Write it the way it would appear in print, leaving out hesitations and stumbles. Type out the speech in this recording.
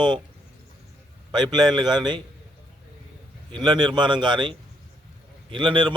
Pipe లైన్లు కానీ, ఇండ్ల నిర్మాణం కానీ, ఇండ్ల నిర్మాణం.